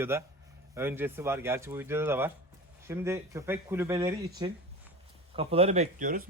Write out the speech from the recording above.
Videoda öncesi var. Gerçi bu videoda da var. Şimdi köpek kulübeleri için kapıları bekliyoruz.